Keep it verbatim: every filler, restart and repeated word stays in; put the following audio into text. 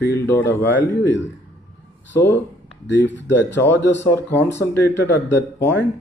ஃபீல்டோட value இது. So if the charges are concentrated at that point.